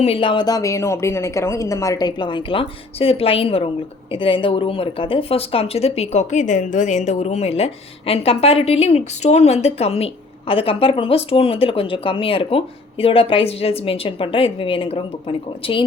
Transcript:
இல்லாமல் தான் வேணும் அப்படின்னு நினைக்கிறவங்க இந்த மாதிரி டைப்பில் வாங்கிக்கலாம். ஸோ இது ப்ளைன் வரும் உங்களுக்கு. இதில் எந்த உருவமும் இருக்காது. ஃபர்ஸ்ட் காமிச்சது பீகாக்கு, இது வந்து எந்த உருவமும் இல்லை. அண்ட் கம்பேரிட்டிவ்லி உங்களுக்கு ஸ்டோன் வந்து கம்மி. அதை கம்பேர் பண்ணும்போது ஸ்டோன் வந்து இதில் கொஞ்சம் கம்மியாக இருக்கும். இதோட price details mention பண்ணுறேன். இது வேணுங்கிறவங்க புக் பண்ணிக்கோங்க. செயின்.